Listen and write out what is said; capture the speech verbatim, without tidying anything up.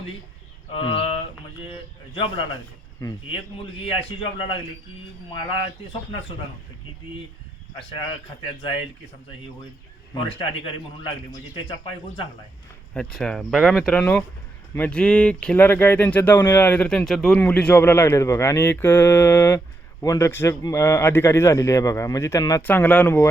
मुली अं, म्हणजे जॉबला लागले. हम्म. एक मुलगी अशी जॉबला लागली की मला ते स्वप्नात सुद्धा नव्हतं की ती अशा खात्यात जाईल की समजा हे होईल. फॉरेस्ट अधिकारी म्हणून लागली, म्हणजे त्याचा पायगुण चांगला आहे. अच्छा, बघा मित्रांनो, म्हणजे खिलार गाय त्यांच्या दावणीला आले तर त्यांच्या दोन मुली जॉबला लागल्यात बघा आणि एक अ, वनरक्षक अ, अधिकारी झालेली आहे बघा. म्हणजे त्यांना चांगला अनुभव आहे.